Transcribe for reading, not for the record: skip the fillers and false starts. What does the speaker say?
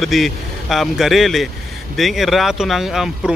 Di garele den e ratonan.